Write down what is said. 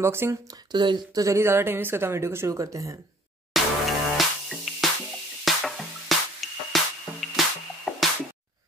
Unboxing. तो चलिए ज़्यादा टाइम वेस्ट करता हूँ, वीडियो को शुरू करते हैं।